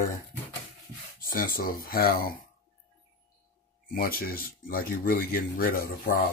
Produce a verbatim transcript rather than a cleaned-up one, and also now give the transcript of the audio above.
Sense of how much is like you're really getting rid of the problem.